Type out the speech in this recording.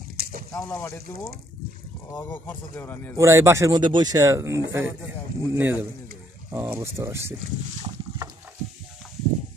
কামলা বাড়িয়ে দেবো, খরচ দিয়ে ওরা নিয়ে যাবে। ওরা এই বাঁশের মধ্যে বসে নিয়ে যাবে। ও, বুঝতে পারছি।